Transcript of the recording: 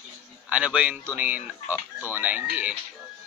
Ano ba yung tunay? Oh, tunay? Hindi eh.